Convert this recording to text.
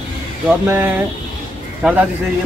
तो अब मैं शारदा जी से ये